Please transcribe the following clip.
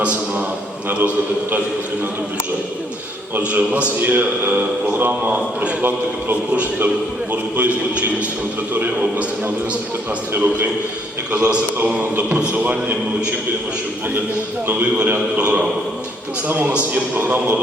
Внесена на розгляд депутатів по змінах до бюджету. Отже, у нас є програма профілактики правопорушень та боротьби з злочинністю на території області на 11-15 роки, яка зараз є на допрацювання, і ми очікуємо, що буде новий варіант програми. Так само у нас є програма.